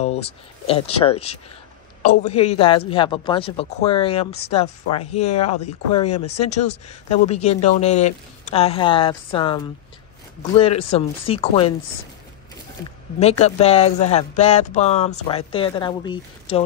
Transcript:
Those at church. Over here, you guys, we have a bunch of aquarium stuff right here, all the aquarium essentials that will be getting donated. I have some glitter, some sequins makeup bags. I have bath bombs right there that I will be donating.